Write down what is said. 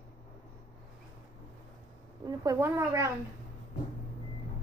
I'm gonna play one more round.